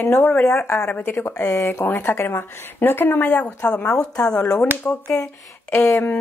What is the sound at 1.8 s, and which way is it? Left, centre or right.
Speech, left.